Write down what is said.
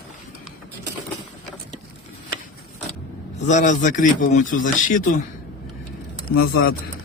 Зараз закріпимо цю защиту назад.